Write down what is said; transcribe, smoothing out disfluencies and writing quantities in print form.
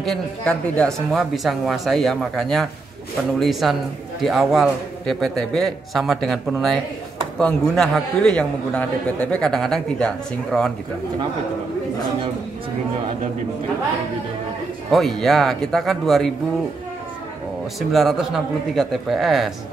Mungkin kan tidak semua bisa menguasai ya, makanya penulisan di awal DPTB sama dengan pengguna hak pilih yang menggunakan DPTB kadang-kadang tidak sinkron gitu. Kenapa itu, Pak? Misalnya sebelumnya ada BIMTEK terlebih dahulu, Pak. Oh iya, kita kan 2.963 TPS.